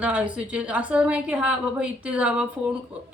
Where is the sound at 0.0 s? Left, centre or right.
Centre.